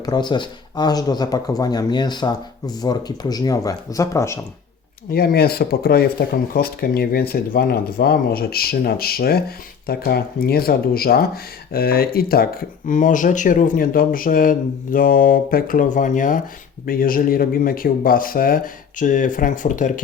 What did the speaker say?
Proces aż do zapakowania mięsa w worki próżniowe. Zapraszam. Ja mięso pokroję w taką kostkę mniej więcej 2 na 2, może 3 na 3, taka nie za duża. I tak, możecie równie dobrze do peklowania, jeżeli robimy kiełbasę czy frankfurterki.